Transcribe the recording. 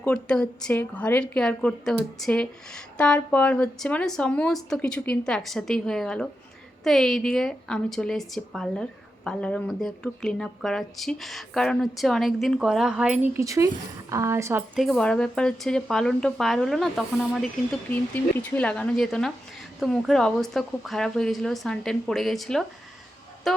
করতে হচ্ছে, ঘরের কেয়ার করতে হচ্ছে, তারপর হচ্ছে মানে সমস্ত কিছু কিন্তু একসাথেই হয়ে গেল। তো এইদিকে আমি চলে এসেছি পার্লারের মধ্যে একটু ক্লিন আপ করাচ্ছি, কারণ হচ্ছে অনেক দিন করা হয়নি কিছুই। আর সবথেকে বড় ব্যাপার হচ্ছে যে পালনটা পার হলো না, তখন আমাদের কিন্তু ক্রিম টিম কিছুই লাগানো যেত না। তো মুখের অবস্থা খুব খারাপ হয়ে গেছিলো, সানট্যান পড়ে গেছিলো। তো।